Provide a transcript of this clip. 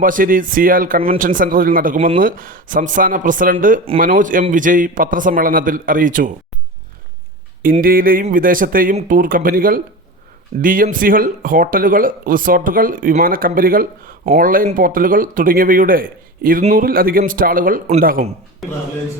Nedumbassery CIAL convention സെന്ററിൽ നടക്കുമെന്ന് സംസ്ഥാന പ്രസിഡന്റ് മനോജ് എം വിജയ് പത്രസമ്മേളനത്തിൽ അറിയിച്ചു. ഇന്ത്യയിലെയും വിദേശത്തെയും ടൂർ കമ്പനികൾ, ഡിഎംസികൾ, ഹോട്ടലുകൾ, റിസോർട്ടുകൾ, വിമാന കമ്പനികൾ, ഓൺലൈൻ പോർട്ടലുകൾ തുടങ്ങിയവയുടെ 200-ൽ അധികം സ്റ്റാളുകൾ ഉണ്ടാകും. ട്രാവൽ.